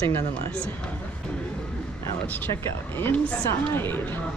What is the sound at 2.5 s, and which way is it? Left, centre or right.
Speech, left.